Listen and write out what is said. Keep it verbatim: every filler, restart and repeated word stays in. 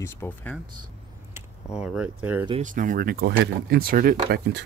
Use both hands. All right, there it is. Now we're gonna go ahead and insert it back into